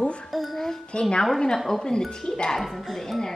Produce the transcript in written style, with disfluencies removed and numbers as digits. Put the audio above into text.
Okay, now we're going to open the tea bags and put it in there.